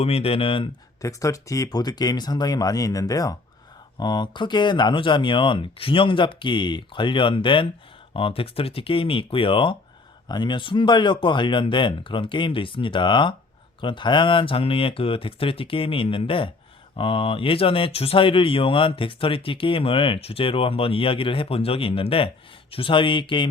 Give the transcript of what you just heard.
도움이 되는 dexterity 보드 게임이 상당히 많이 있는데요. 크게 나누자면 균형 잡기 관련된 dexterity 게임이 있고요. 아니면 순발력과 관련된 그런 게임도 있습니다. 그런 다양한 장르의 그 dexterity 게임이 있는데 예전에 주사위를 이용한 dexterity 게임을 주제로 한번 이야기를 해본 적이 있는데 주사위 게임.